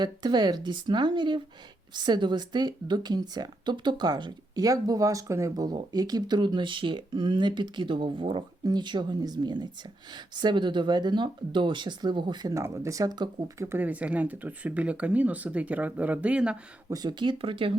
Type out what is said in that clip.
Твердість намірів все довести до кінця. Тобто кажуть, як би важко не було, які б труднощі не підкидував ворог, нічого не зміниться. Все буде доведено до щасливого фіналу. Десятка кубків, подивіться, гляньте, тут що біля каміну сидить родина, ось кіт протягнув.